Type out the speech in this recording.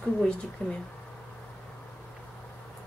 Гвоздиками.